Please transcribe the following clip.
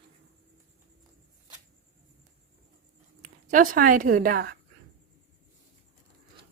เจ้าชายถือดาบ